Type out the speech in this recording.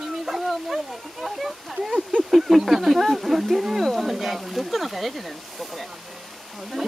ミミズはもう負けるよ。多分ね、どっかなんか出てないの、きっとこれ。